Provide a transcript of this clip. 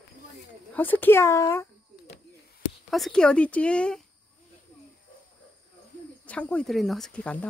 허스키야. 허스키 어디 있지? 창고에 들어있는 허스키가 안 나와.